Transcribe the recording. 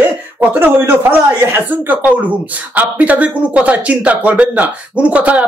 কথাটা হইল ফালা ইয়াহজুনকা কাউলুহুম, আপনি তাদের কোনো কথা চিন্তা করবেন না, কোনো কথা।